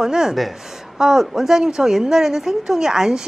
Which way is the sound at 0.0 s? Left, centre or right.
Centre.